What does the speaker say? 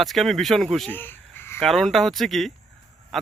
আজকে আমি ভীষণ খুশি। কারণটা হচ্ছে কি,